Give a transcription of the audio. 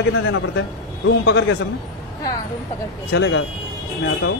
कितना देना पड़ता है? रूम पकड़ के सब में? हाँ, रूम पकड़ के। चलेगा, मैं आता हूँ।